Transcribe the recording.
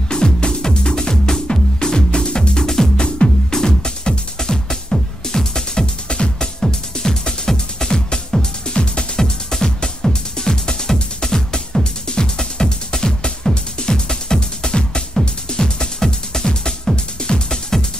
(no speech)